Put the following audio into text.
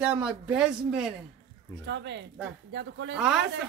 Ама без мене. Що бе? Да. Дядо Коле. Аз.